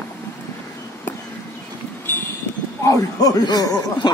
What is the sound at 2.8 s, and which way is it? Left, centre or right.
Speech, left.